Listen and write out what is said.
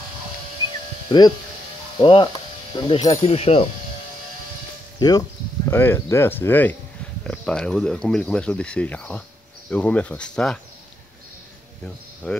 Preto, ó, vou deixar aqui no chão. Viu? Aí, desce, vem. Repara, como ele começou a descer já, ó. Eu vou me afastar. Viu?